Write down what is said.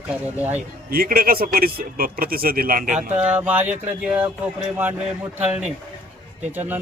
कार्यालय आहे. इकडे कसं प्रतिसाद आहे लांडेंना? आता माझ्याकडे जे कोपरे, मांडवे, मुठाळणे, त्याच्यानंतर.